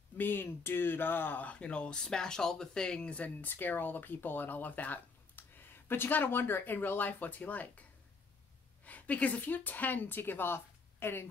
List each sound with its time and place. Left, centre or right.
0.2 s speech: left; by 3.2 s centre
3.4 s speech: left
8.8 s a woman's voice: left